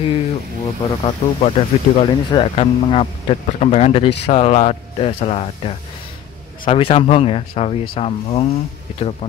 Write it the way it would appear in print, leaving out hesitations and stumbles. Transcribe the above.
Wabarakatuh. Pada video kali ini saya akan mengupdate perkembangan dari selada sawi samhong ya, sawi samhong hidroponik.